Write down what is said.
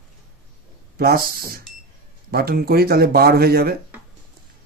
Plus button করি তাহলে বার হয়ে যাবে।